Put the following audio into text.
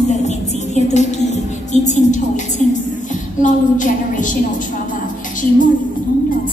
Ntawm niam txiv thiab tub ki ib txheej dhau ib txheej. Lo lus generational trauma tsis muaj lus Hmoob los.